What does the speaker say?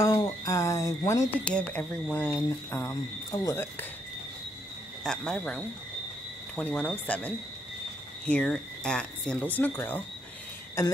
So I wanted to give everyone a look at my room, 2107, here at Sandals Negril. And